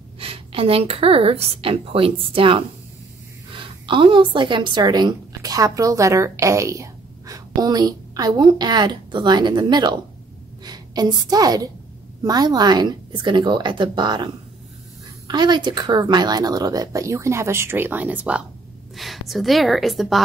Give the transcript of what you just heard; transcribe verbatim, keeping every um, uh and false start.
and then curves and points down. Almost like I'm starting a capital letter A, only I won't add the line in the middle. Instead, my line is gonna go at the bottom. I like to curve my line a little bit, but you can have a straight line as well. So there is the bottom.